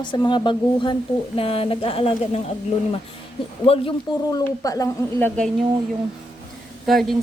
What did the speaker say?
Sa mga baguhan po na nag-aalaga ng aglonema, huwag yung puro lupa lang ang ilagay nyo, yung garden.